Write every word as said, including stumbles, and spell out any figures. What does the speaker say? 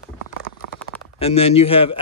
And then you have